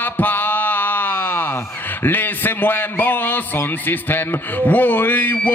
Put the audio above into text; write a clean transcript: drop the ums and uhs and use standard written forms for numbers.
Pa lésé moin mon sound system. Woy,